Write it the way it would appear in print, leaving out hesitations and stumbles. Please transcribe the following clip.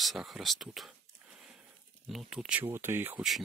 Лесах растут. Но тут чего-то их очень.